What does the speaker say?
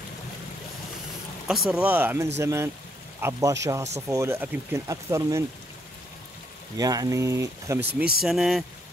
قصر رائع من زمن عباس شاه الصفوي، يمكن أكثر من يعني 500 سنة.